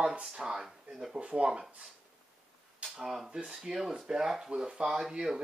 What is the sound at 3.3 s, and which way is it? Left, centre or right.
Speech, right.